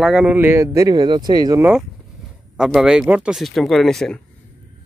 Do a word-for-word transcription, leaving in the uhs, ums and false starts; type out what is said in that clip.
লাগানোর দেরি হয়ে যাচ্ছে, এই জন্য আপনারা এই গর্ত সিস্টেম করে নিছেন।